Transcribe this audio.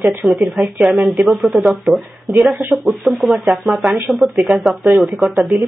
পঞ্চায়েত সমিতির vice chairman Debabrata Dutta, জেলা শাসক উত্তম কুমার চাকমা, প্রাণী সম্পদ বিকাশ দপ্তরের অধিকর্তা দিলীপ।